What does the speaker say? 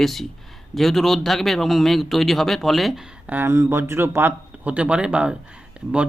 বেশি। যেহেতু রোদ থাকবে এবং মেঘ তৈরি হবে, ফলে বজ্রপাত হতে পারে বা।